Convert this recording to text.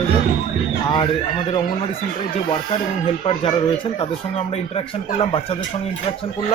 আর আমাদের অঙ্গনওয়াড়ি সেন্টারের যে ওয়ার্কার এবং হেল্পার যারা রয়েছেন তাদের সঙ্গে আমরা ইন্টারাকশন করলাম, বাচ্চাদের সঙ্গে ইন্টারাকশন করলাম।